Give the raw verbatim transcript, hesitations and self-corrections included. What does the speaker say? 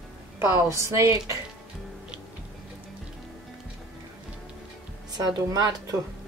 Pao sneg, sad u martu.